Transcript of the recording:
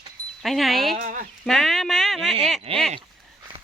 ไปไหน มามามาเอ๊ะเอ๊ะ